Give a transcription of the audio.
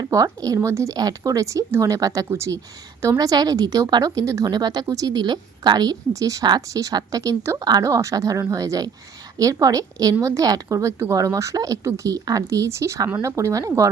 এরপর এর মধ্যে অ্যাড করেছি ধনেপাতা কুচি। তোমরা চাইলে দিতেও পারো, কিন্তু ধনেপাতা কুচি দিলে কারির যে স্বাদ, সেই স্বাদটা কিন্তু আরও অসাধারণ হয়ে যায়। এরপরে এর মধ্যে অ্যাড করবো একটু গরম মশলা, একটু ঘি, আর দিয়েছি সামান্য পরিমাণে গরম।